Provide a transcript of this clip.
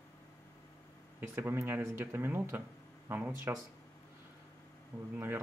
Если поменялись где-то минуты, оно вот сейчас, наверное,